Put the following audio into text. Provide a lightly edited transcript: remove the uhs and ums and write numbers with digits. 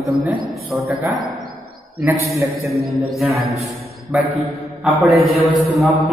તમને 100% નેક્સ્ટ લેક્ચરની અંદર જણાવીશ. બાકી આપણે જે વસ્તુ માપવું.